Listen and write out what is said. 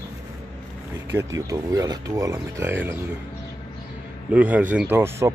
Niin ketjut on vielä tuolla, mitä eilen lyhensin tuossa.